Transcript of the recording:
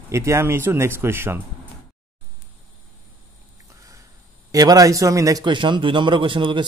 এতিয়া আমি আহিছোঁ নেক্সট কুৱেশ্যন। এইবাৰ আহিছোঁ আমি next question, 2 number কুৱেশ্যনলৈকে।